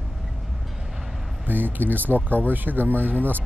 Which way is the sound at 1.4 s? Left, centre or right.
Right.